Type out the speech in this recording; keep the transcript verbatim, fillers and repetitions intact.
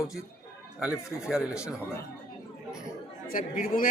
উচিত, নাহলে free fair election হবে না। স্যার, বীরভূমে।